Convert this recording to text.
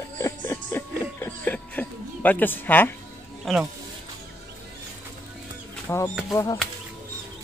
Ba't kasi, ha? Ano? Aba.